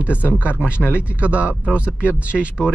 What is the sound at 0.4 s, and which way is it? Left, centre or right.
Speech, right.